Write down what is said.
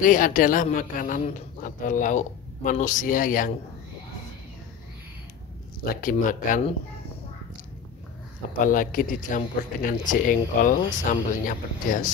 Ini adalah makanan atau lauk manusia yang lagi makan, apalagi dicampur dengan jengkol, sambalnya pedas.